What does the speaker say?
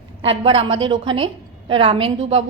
একবার আমাদের ওখানে রামেন্দুবাবু।